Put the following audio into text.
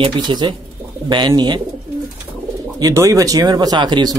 है पीछे से, बहन नहीं है। ये दो ही बची है मेरे पास आखिरी उसमें।